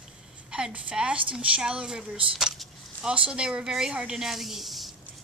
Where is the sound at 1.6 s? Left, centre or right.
Right.